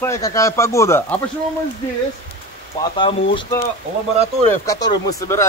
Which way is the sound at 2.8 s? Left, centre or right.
Centre.